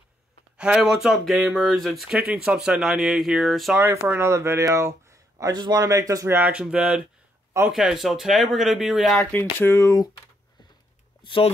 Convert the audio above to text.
Hey, what's up, gamers? It's Kicking Subset 98 here. Sorry for another video. I just want to make this reaction vid. Okay, so today we're going to be reacting to... So